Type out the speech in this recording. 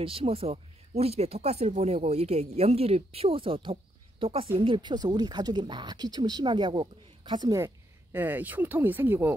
심어서 우리 집에 독가스를 보내고 이렇게 연기를 피워서 독가스 연기를 피워서 우리 가족이 막 기침을 심하게 하고 가슴에 흉통이 생기고.